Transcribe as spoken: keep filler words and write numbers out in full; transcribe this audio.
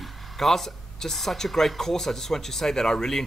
Guys, just such a great course. I just want to say that I really